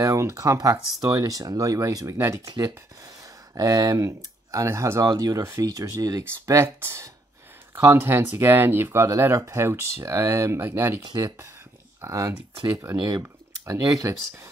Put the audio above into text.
Compact, stylish and lightweight magnetic clip, and it has all the other features you'd expect. Contents again, you've got a leather pouch, magnetic clip and clip and ear clips.